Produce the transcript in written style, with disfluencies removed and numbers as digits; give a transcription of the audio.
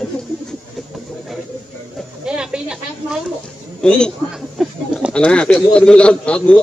អេអាពីរអ្នកបែរខ្នង អាណាពាក់មួកមើលអត់មួក។